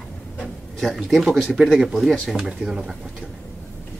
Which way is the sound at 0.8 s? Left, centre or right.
Centre.